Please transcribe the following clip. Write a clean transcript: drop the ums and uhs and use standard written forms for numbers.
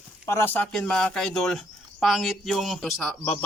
Para sa akin mga ka-idol, pangit yung sa baba.